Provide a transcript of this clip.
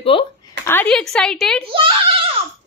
Are you excited? Yes.